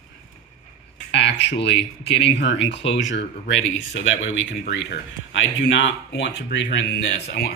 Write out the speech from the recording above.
Actually getting her enclosure ready so that way we can breed her. I do not want to breed her in this. I want